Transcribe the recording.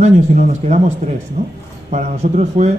Año, sino nos quedamos tres, ¿no? Para nosotros fue